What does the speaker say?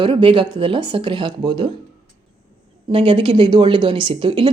ಅವರು ಬೇಗ ಆಗ್ತದಲ್ಲ, ಸಕ್ಕರೆ ಹಾಕ್ಬೋದು. ನನಗೆ ಅದಕ್ಕಿಂತ ಇದು ಒಳ್ಳೆಯದು ಅನಿಸಿತ್ತು. ಇಲ್ಲ.